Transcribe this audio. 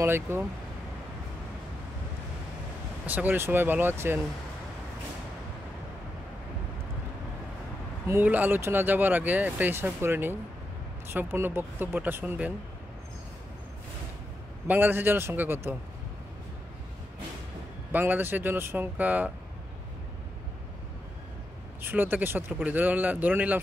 আলাইকুম। আশা করি সবাই ভালো আছেন। মূল আলোচনা যাবার আগে একটা হিসাব করে নিই, সম্পূর্ণ বক্তব্যটা শুনবেন। বাংলাদেশের জনসংখ্যা কত? বাংলাদেশের জনসংখ্যা 16 থেকে 17 কোটি, ধরে নিলাম।